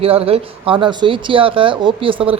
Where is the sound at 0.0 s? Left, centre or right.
Centre.